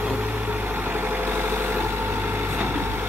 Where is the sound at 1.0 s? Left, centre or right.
Right.